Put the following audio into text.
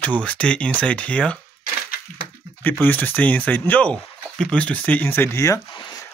To stay inside here. People used to stay inside. No, people used to stay inside here.